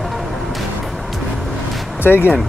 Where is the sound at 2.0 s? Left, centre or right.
Left.